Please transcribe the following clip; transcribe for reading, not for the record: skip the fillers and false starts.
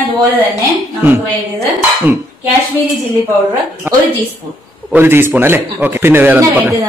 അതുപോലെ തന്നെ നമുക്ക് വേണ്ടത് Kashmiri chilli powder 1 teaspoon. 1 teaspoon അല്ലേ? ഓക്കെ. പിന്നെ വേറെ വേണ്ടത്?